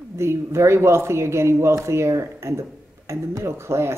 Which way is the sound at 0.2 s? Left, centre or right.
Right.